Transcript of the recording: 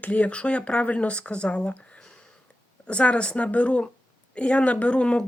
Якщо я правильно сказала. Зараз наберу, я наберу.